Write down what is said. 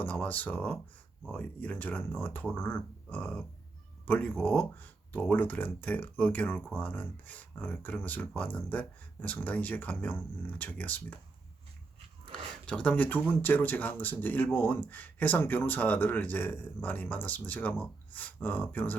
나와서 뭐 이런저런 토론을 벌이고 또 원로들한테 의견을 구하는 그런 것을 보았는데 상당히 이제 감명적이었습니다. 자, 그다음 이제 두 번째로 제가 한 것은 이제 일본 해상 변호사들을 이제 많이 만났습니다. 제가 뭐 변호사.